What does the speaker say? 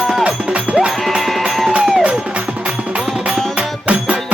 Gopala.